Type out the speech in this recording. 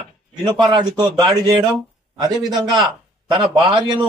ఇనుపరాడుతో దాడి చేయడం, అదేవిధంగా తన భార్యను.